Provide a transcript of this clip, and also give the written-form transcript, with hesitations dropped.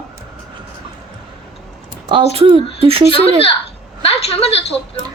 Altı düşünsene. Ben kömür de topluyorum.